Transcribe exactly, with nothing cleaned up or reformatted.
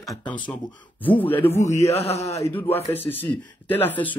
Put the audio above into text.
Attention, vous, vous regardez, vous riez, ah, ah, ah, Edoudou a fait ceci, tel a fait cela.